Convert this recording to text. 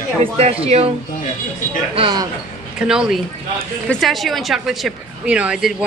Pistachio cannoli. Pistachio and chocolate chip. You know, I did one.